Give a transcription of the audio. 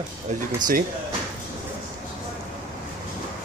As you can see.